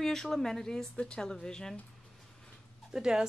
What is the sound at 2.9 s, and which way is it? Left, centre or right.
Speech, centre.